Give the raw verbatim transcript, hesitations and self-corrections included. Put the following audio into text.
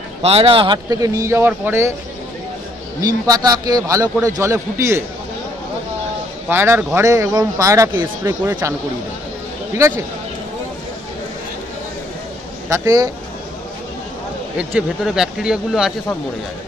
পায়রা হাট থেকে নিয়ে যাওয়ার পরে নিম পাতাকে ভালো করে জলে ফুটিয়ে পায়রার ঘরে এবং পায়রাকে স্প্রে করে চান করিয়ে দেবে, ঠিক আছে? তাতে এর যে ভেতরে ব্যাকটেরিয়াগুলো আছে সব মরে যাবে।